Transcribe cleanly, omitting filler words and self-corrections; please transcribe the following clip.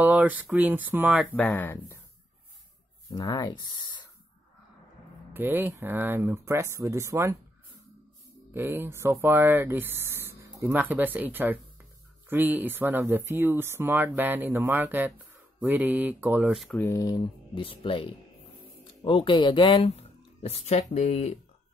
Color screen smart band. Nice. Okay, I'm impressed with this one. Okay, so far the Makibes HR3 is one of the few smart band in the market with a color screen display. Okay, again, let's check the